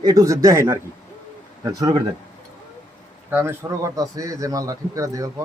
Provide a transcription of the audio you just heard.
A to Z দেখেন আর কি। দেন, শুরু করে দেন। এটা আমি শুরু করতেছি যে মালটা ঠিক করে দিই অল্প।